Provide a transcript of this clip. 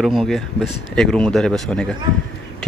Room हो गया, बस एक रूम उधर है बस होने का।